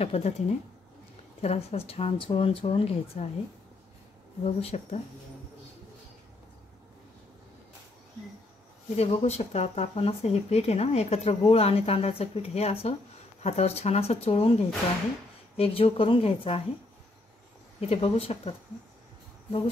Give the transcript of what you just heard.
पद्धतीने त्याला असं छान चोळून चोळून घ्यायचं आहे. बघू शकता, इथे बघू शकता आता आपण असं हे पीठ आहे ना एकत्र गूळ आणि तांदळाचं पीठ हे असं हातावर छान असं चोळून घ्यायचं आहे, एकजीव करून घ्यायचं आहे. इथे बघू शकता तुम्ही, बघू.